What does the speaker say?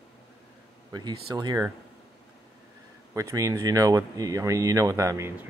But he's still here. Which means you know what I mean, you know what that means.